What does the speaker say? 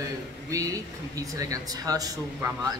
We competed against Herschel Grammar.